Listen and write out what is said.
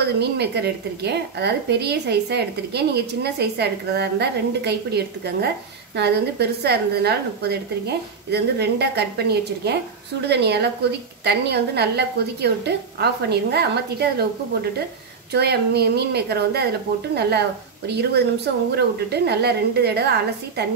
Meal maker எடுத்திருக்கேன். அதாவது பெரிய சைஸாக எடுத்திருக்கேன். நீங்கள் சின்ன சைஸாக எடுக்கிறதா இருந்தால் 2 கைப்பிடி எடுத்துக்கோங்க. நான் அது வந்து பெருசாக இருந்ததுனால 30 எடுத்திருக்கேன். இது வந்து 2ஆக கட் பண்ணி வச்சுருக்கேன். சுடு தண்ணி நல்லா தண்ணியை வந்து நல்லா கொதிக்க விட்டு ஆஃப் பண்ணிடுங்க. அமர்த்திட்டு அதில் உப்பு போட்டுட்டு சோயா மீன் மேக்கரை வந்து அதில் போட்டு நல்லா ஒரு 20 நிமிஷம் ஊற விட்டுட்டு நல்லா 2 தடவை அலசி தண்ணி.